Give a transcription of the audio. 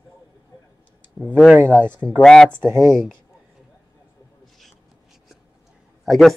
Very nice. Congrats to Haig. I guess